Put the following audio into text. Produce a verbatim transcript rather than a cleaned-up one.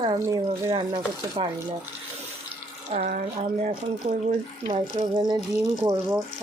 আমি এভাবে রান্না করতে পারি না। আর আমি এখন করবো মাইক্রোওভেনে ডিম করব।